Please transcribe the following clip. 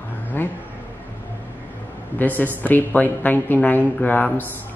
Alright. This is 3.99 grams.